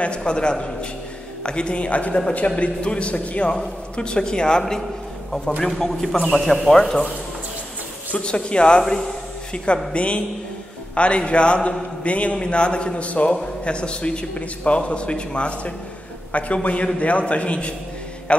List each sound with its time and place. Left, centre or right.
0.0 s a man's voice: left
1.9 s a man's voice: left
5.8 s a man's voice: centre
8.2 s a man's voice: left